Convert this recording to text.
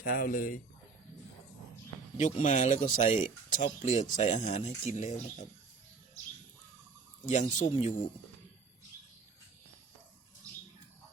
ช้าเลย ยกมาแล้วก็ใส่ข้าวเปลือกใส่อาหารให้กินแล้วนะครับ ยังซุ่มอยู่